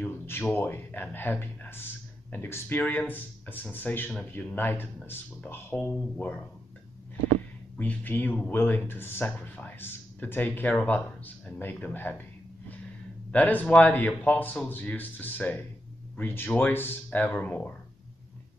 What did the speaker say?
Joy and happiness and experience a sensation of unitedness with the whole world. We feel willing to sacrifice, to take care of others and make them happy. That is why the apostles used to say, "Rejoice evermore."